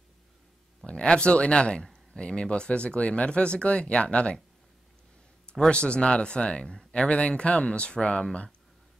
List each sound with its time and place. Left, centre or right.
0.8 s speech: left
5.7 s speech: left